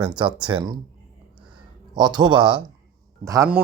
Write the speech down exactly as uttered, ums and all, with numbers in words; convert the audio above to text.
চাচ্ছেন অথবা ধানমন্ডি।